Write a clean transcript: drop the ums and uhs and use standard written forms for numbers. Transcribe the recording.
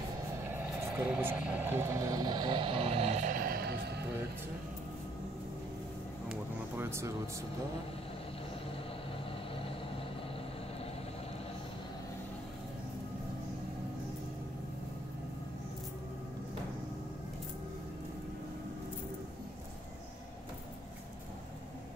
В коробочке какой-то наверняка. А, нет, это просто проекция. Вот, она проецирует сюда.